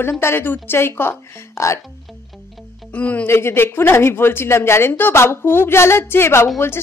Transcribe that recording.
বললাম তাহলে দুধ চাই কর। আর এই যে দেখুন আমি বলছিলাম জানেন তো বাবু খুব জ্বালাচ্ছে, বাবু বলছে।